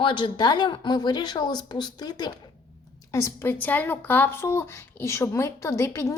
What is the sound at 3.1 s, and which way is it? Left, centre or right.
Speech, left.